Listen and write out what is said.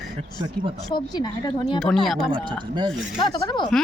এটা কি পাতা? সবজি না, এটা ধনিয়া। ধনিয়া পাতা। আচ্ছা আচ্ছা, বেশ, বেশ, বেশ। বাবা, তোকে দেবো?